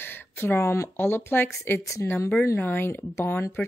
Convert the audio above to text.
From Olaplex, it's number 9 Bond.